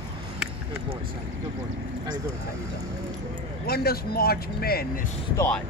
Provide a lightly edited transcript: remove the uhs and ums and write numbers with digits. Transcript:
Good boy, son. Good boy. How you doing? When does March Madness start?